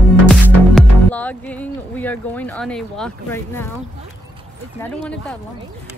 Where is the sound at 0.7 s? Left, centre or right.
Centre.